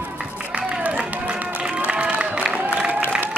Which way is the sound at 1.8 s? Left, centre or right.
Right.